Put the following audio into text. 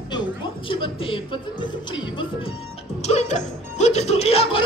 Eu vou te bater, fazer você sofrer, você... Vou destruir agora.